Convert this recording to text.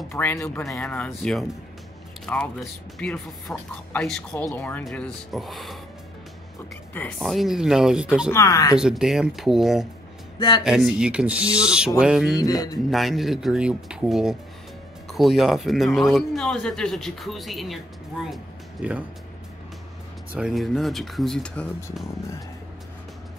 Brand new bananas. Yep. All this beautiful ice cold oranges. Oh. Look at this. All you need to know is there's a damn pool. and That is you can swim 90-degree pool, cool you off in the middle. All you know is that there's a jacuzzi in your room. Yeah. That's all you need to know. Jacuzzi tubs and all that.